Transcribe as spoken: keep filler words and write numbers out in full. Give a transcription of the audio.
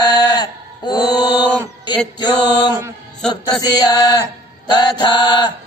ॐ इत्यों सुप्तस्य तथा।